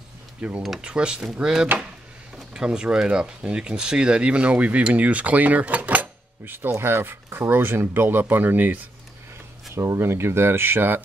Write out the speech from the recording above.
Give it a little twist and grab, comes right up. And you can see that even though we've even used cleaner, we still have corrosion build up underneath. So we're going to give that a shot.